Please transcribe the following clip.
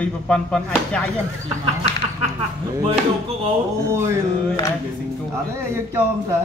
ប្រព័ន្ធប៉ុនអាចចាយហ្នឹង មើលយកគុកអូ យ អត់ទេយើងចងតា។